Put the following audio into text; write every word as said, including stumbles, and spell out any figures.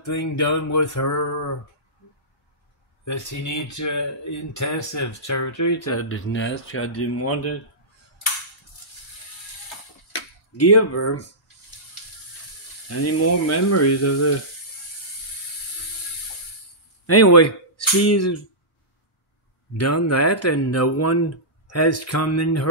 Thing done with her that she needs uh, intensive surgery. I didn't ask. I didn't want to give her any more memories of this. Anyway, she's done that and no one has come in her.